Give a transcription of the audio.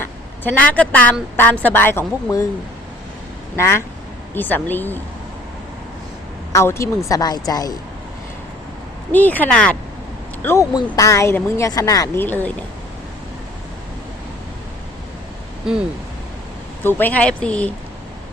ชนะก็ตามสบายของพวกมึง นะ อีสำลี เอาที่มึงสบายใจ นี่ขนาดลูกมึงตายเนี่ยมึงยังขนาดนี้เลยเนี่ย ถูกไหมคะ FC?